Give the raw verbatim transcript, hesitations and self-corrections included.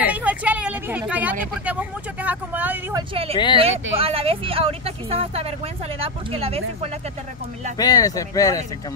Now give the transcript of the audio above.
Me dijo el Chele, yo le dije, cállate porque vos mucho te has acomodado, y dijo el Chele, ve, a la vez y ahorita quizás hasta vergüenza le da porque la Bessy fue la que te recomendó. Espérese, espérese.